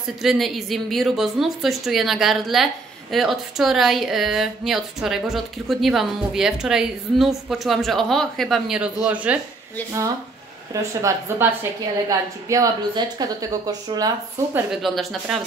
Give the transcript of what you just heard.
Cytryny i z imbiru, bo znów coś czuję na gardle. Od wczoraj, nie od wczoraj, boże, od kilku dni Wam mówię. Wczoraj znów poczułam, że oho, chyba mnie rozłoży. No, proszę bardzo, zobaczcie, jaki elegancik. Biała bluzeczka, do tego koszula. Super wyglądasz, naprawdę.